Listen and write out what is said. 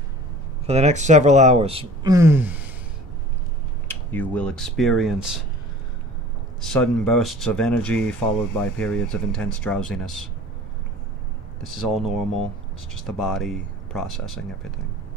For the next several hours, you will experience sudden bursts of energy followed by periods of intense drowsiness. This is all normal. It's just the body processing everything.